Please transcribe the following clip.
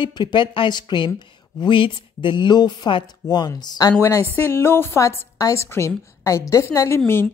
Prepared ice cream with the low-fat ones. And when I say low-fat ice cream, I definitely mean